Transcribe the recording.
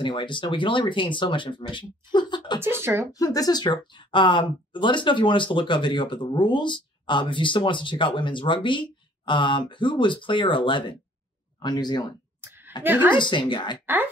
Anyway, just know we can only retain so much information. This is true. This is true. Let us know if you want us to look a video up at the rules. If you still want us to check out women's rugby, who was player 11 on New Zealand? I think it was the same guy. I